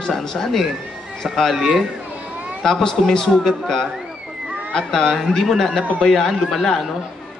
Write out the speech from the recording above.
Saan-saan eh, sa kalye. Tapos kung may sugat ka at hindi mo na napabayaan, lumala, ano?